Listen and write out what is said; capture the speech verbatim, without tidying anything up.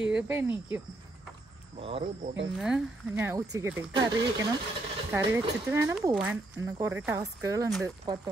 ഇതിപ്പോ എണീക്കും. ഇന്ന് ഞാൻ ഉച്ചക്കത്തേക്ക് കറി വെക്കണം. കറി വെച്ചിട്ട് വേണം പോവാൻ. ഇന്ന് കുറെ ടാസ്കുകളുണ്ട്. പത്ത്.